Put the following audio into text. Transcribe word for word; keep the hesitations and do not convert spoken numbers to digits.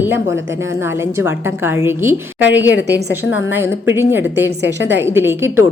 എല്ലാം പോലെ തന്നെ നാലഞ്ച് വട്ടം കഴുകി കഴുകിയെടുത്തതിന് ശേഷം നന്നായി ഒന്ന് പിഴിഞ്ഞെടുത്തതിന് ശേഷം ഇതിലേക്ക് ഇട്ട്.